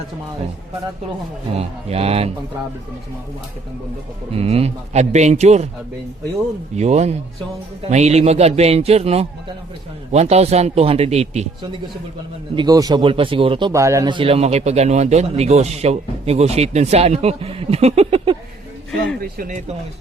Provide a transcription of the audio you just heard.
Sa mga para tulungan mo. Oh, yan. Pang travel ko sa mga umaakit ng bundok, pag Adventure. Adventure. Ayun. Yun. So, magkano, Mahilig mag-adventure, no? Magkano ang presyo niya? 1,280. So, negotiable pa naman. Negotiable pa siguro to. Bahala na silang makipag-anuhan doon. Negotiate doon sa ano. So, ang presyo nito.